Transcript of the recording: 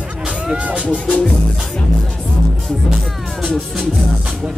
I made a couple through. Not the last one, 'cause other people were too tough. When